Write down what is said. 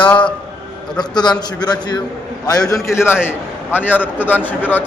या रक्तदान शिबिराचे आयोजन केलेलं आहे आणि या रक्तदान शिबिराच्या.